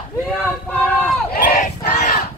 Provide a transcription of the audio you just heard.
Niyampara.